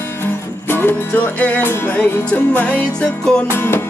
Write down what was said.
เปลี่ยนตัวเองใหม่ทำไมสักคน